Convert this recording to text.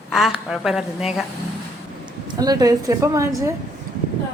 ആ, കുഴപ്പമില്ല, തിന്നേക്കാം. നല്ല ടേസ്റ്റ്. എപ്പം വാങ്ങിച്ചേ?